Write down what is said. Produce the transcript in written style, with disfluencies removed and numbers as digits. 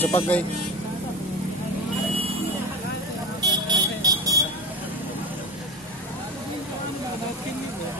चिपक गई।